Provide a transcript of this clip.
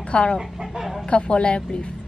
Carrot, kaffir lime leaf.